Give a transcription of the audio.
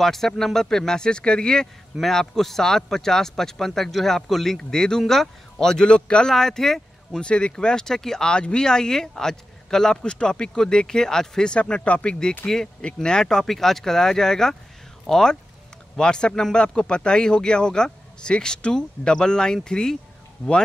WhatsApp number पे message करिए, मैं आपको 7:50-55 तक जो है आपको लिंक दे दूंगा। और जो लोग कल आए थे उनसे रिक्वेस्ट है कि आज भी आइए। आज कल आप कुछ टॉपिक को देखें, आज फिर से अपना टॉपिक देखिए, एक नया टॉपिक आज कराया जाएगा। और व्हाट्सएप नंबर आपको पता ही हो गया होगा, 629931।